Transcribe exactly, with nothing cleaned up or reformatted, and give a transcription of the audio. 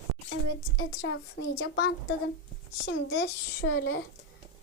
Evet, etrafını iyice bantladım. Şimdi şöyle.